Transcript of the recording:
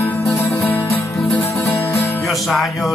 Los años.